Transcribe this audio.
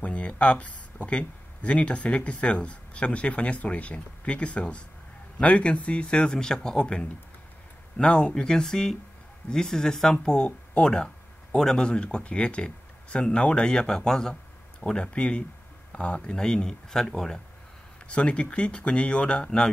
Kwenye apps, okay, then ita select sales, kisha nimeshaifanyia installation, click sales. Now you can see sales imeshakuwa opened. Now you can see this is a sample order, order ambazo zilikuwa created. So na order hii hapa ya kwanza, order ya pili, na hii ni third order. So nikiclick kwenye hii order now.